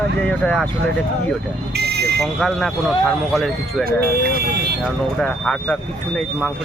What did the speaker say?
যে ওটা আসলে এটা কি, ওটা যে কঙ্কাল না কোনো থার্মোকলের কিছু এটা, কারণ ওটা হাড়টা কিছু নেই, মাংস।